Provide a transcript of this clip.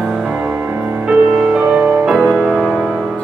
(no speech)